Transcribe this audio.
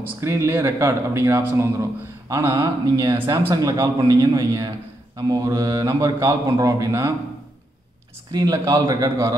ஸ்க்ரீன்லேயே record அப்படிங்கிற option வந்துடும். ஆனால் நீங்கள் சாம்சங்கில் கால் பண்ணீங்கன்னு வைங்க, நம்ம ஒரு நம்பருக்கு கால் பண்ணுறோம் அப்படின்னா ஸ்க்ரீனில் கால் ரெக்கார்டுக்கு வராது.